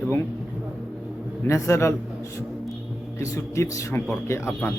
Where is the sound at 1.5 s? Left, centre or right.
Left.